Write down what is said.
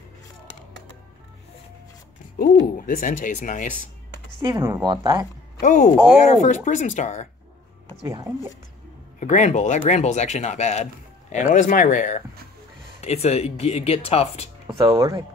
Ooh, this Entei's nice. Steven would want that. Oh, we got our first Prism Star. What's behind it? A Granbull. That Granbull's actually not bad. And what is my rare? It's a Get Tuffed. So where do I